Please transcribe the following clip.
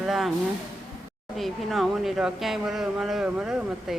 ล่างนะ ดีพี่น้อง วันนี้ดอกใหญ่มาเลย มาเลย มาเลย มาเต